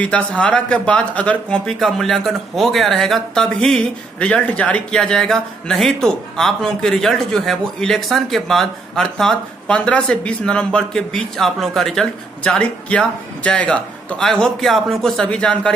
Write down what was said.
दशहरा के बाद अगर कॉपी का मूल्यांकन हो गया रहेगा तभी रिजल्ट जारी किया जाएगा, नहीं तो आप लोगों के रिजल्ट जो है वो इलेक्शन के बाद अर्थात 15 से 20 नवंबर के बीच आप लोगों का रिजल्ट जारी किया जाएगा। तो I hope कि आप लोगों को सभी जानकारी।